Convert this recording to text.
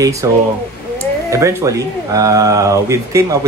Okay, so eventually, we've came up with